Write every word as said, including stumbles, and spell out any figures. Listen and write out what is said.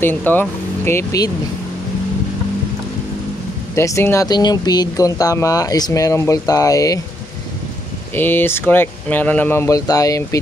To. Okay, feed. Testing natin yung feed kung tama is meron voltahe. Is correct. Meron naman voltahe yung feed.